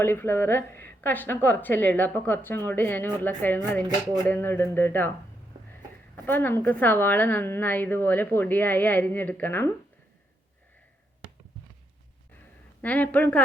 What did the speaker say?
Cauliflower കഷ്ണം കുറച്ചല്ലേ ഉള്ളൂ, അപ്പോൾ കുറച്ചും കൂടി ഞാൻ ഉരുളക്കിഴങ്ങ് അതിന്റെ കൂടെ ഒന്ന് ഇടുന്നുണ്ട് കേട്ടോ. അപ്പോൾ നമുക്ക് സവാള നന്നായി ഇതുപോലെ പൊടിയായി അരിഞ്ഞെടുക്കണം. ഞാൻ എപ്പോഴും.